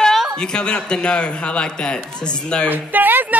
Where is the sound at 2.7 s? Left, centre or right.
Right.